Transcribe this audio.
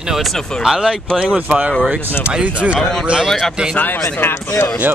No, it's no Photoshop. I like playing with fireworks. No I do too. I prefer Not even half of Photoshop.